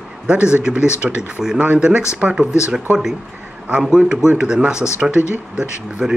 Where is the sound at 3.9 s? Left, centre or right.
Centre.